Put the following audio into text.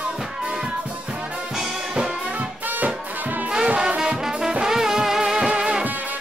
(no speech)